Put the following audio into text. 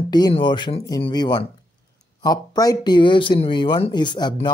T inversion in V1. Upright T waves in V1 is abnormal.